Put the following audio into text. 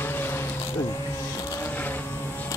Oh.